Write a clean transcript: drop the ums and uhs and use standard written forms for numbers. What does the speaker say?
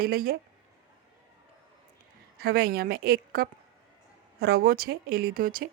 લઈએ. હવે અહીંયા મેં 1 કપ રવો છે એ લીધો છે.